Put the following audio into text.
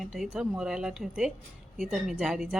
मिनटं इथं मुरायला ठेवते. इथं मी झाडी.